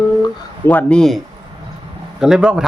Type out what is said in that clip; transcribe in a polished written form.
ม งวดนี้ก็เลยลองไป